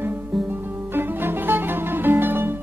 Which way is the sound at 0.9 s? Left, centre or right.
Right.